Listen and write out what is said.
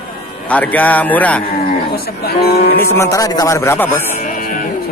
Harga murah. Ini sementara ditawar berapa, Bos?